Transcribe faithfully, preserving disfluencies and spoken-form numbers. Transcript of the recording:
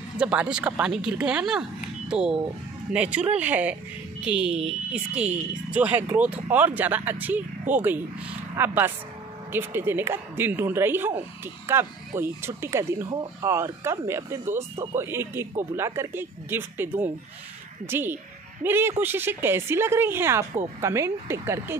जब बारिश का पानी गिर गया ना तो नेचुरल है कि इसकी जो है ग्रोथ और ज़्यादा अच्छी हो गई। अब बस गिफ्ट देने का दिन ढूंढ रही हूँ कि कब कोई छुट्टी का दिन हो और कब मैं अपने दोस्तों को एक एक को बुला करके गिफ्ट दूँ। जी, मेरी ये कोशिशें कैसी लग रही हैं आपको कमेंट करके।